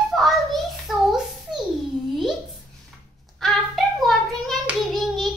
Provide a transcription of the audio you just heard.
Of all, we sow seeds. After watering and giving it